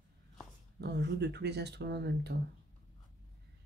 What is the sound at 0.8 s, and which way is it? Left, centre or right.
Speech, right.